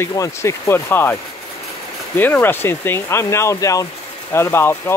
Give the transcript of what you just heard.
Going 6 foot high. The interesting thing, I'm now down at about,